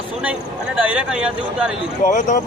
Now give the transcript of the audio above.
કશું નહીં અને ડાયરેક્ટ અહીંયાથી ઉતારી લીધું. તો હવે તમે.